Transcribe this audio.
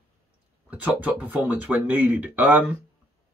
A top, top performance when needed.